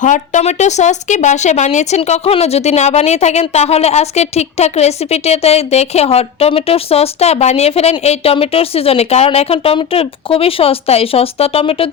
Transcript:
Hot tomato sauce কি বাসায় বানিয়েছেন কখনো? যদি না বানিয়ে থাকেন তাহলে আজকে ঠিকঠাক রেসিপিটা দেখে হট টমেটোর সসটা বানিয়ে ফেলেন এই টমেটোর সিজনে, কারণ এখন টমেটো খুবই সস্তা। এই সস্তা টমেটো।